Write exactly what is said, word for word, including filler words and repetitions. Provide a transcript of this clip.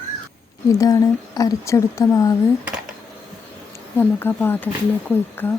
ഇതാണ് അരച്ചെടുത്ത മാവ്. നമുക്ക് ആ പാത്രത്തിലേക്ക് ഒഴിക്കാം.